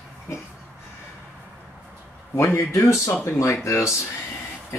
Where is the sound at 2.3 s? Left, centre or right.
Left.